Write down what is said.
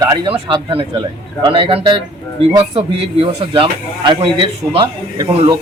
গাড়ি যেন সাবধানে চালায়, কারণ এখানটায় বিভৎস ভিড়, বিভৎস জাম, আর এখন ঈদের সময়, এখন লোক।